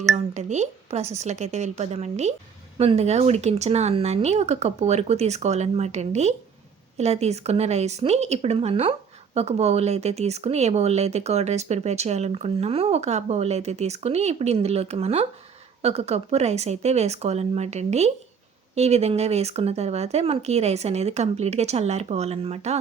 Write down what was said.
ఉంటుంది. ప్రాసెస్లోకి అయితే వెళ్ళిపోదామండి. ముందుగా ఉడికించిన అన్నాన్ని ఒక కప్పు వరకు తీసుకోవాలన్నమాట అండి. ఇలా తీసుకున్న రైస్ని ఇప్పుడు మనం ఒక బౌల్ అయితే తీసుకుని, ఏ బౌల్ అయితే curd rice prepare చేయాలనుకుంటున్నామో ఒక బౌల్ అయితే తీసుకుని ఇప్పుడు ఇందులోకి మనం ఒక కప్పు రైస్ అయితే వేసుకోవాలన్నమాట అండి. ఈ విధంగా వేసుకున్న తర్వాత మనకి ఈ రైస్ అనేది కంప్లీట్గా చల్లారిపోవాలన్నమాట.